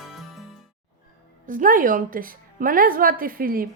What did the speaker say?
Знайомтесь, мене звати Філіп.